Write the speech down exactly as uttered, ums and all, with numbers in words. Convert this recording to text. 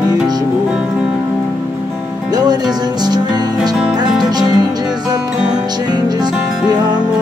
Unusual. No, it isn't strange. After changes upon changes, we are more.